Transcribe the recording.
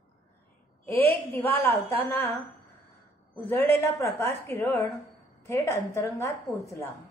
एक दिवा लावताना उजळलेला प्रकाश किरण थेट अंतरंगात पोहोचला.